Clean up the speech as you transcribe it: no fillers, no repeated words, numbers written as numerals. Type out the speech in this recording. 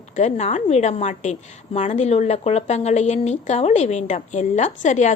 நான் விட மாட்டேன். மனதில் உள்ள குழப்பங்களை எண்ணி கவலை வேண்டாம். எல்லாம் சரியாக.